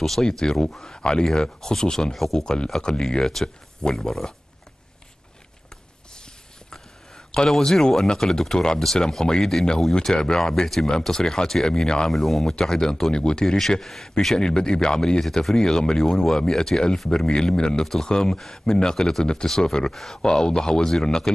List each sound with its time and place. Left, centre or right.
0.0 s speech: centre
7.3 s speech: centre
12.1 s speech: centre
13.6 s speech: centre